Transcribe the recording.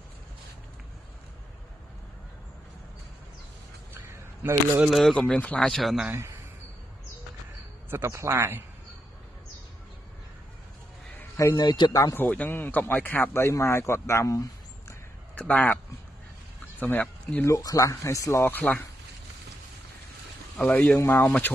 នៅលើក៏មានផ្លែច្រើនដែរ សិតតែផ្លែហើយនៅចិត្តដើមក្រូចហ្នឹងកុំឲ្យខាតដីម៉ែគាត់ដាំក្តាតសម្រាប់ញលក់ខ្លះហើយស្លខ្លះឥឡូវយើងមក។